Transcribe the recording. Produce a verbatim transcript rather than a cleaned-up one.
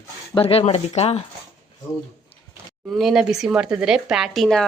Burger ಮಾಡೋದಿಕ್ಕಾ? ಹೌದು. ಎಣ್ಣೆನ ಬಿಸಿ ಮಾಡ್ತಿದ್ರೆ ಪ್ಯಾಟಿನ.